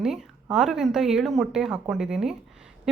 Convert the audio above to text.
6ರಿಂದ 7 ಮೊಟ್ಟೆ ಹಾಕ್ಕೊಂಡಿದ್ದೀನಿ.